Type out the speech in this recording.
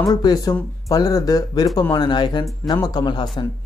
தமிழ் பேசும் பலரது விருப்பமான நாயகன் நம்ம கமல்ஹாசன்.